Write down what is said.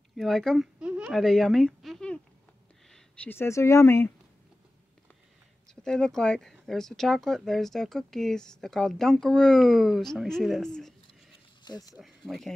You like them? Mm-hmm. Are they yummy? Mm-hmm. She says they're yummy. That's what they look like. There's the chocolate. There's the cookies. They're called Dunkaroos. Let me see this. This, I can't.